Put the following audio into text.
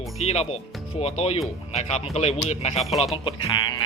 ที่ระบบ full auto อยู่นะครับ มันก็เลยวืดนะครับ เพราะเราต้องกดค้างนะ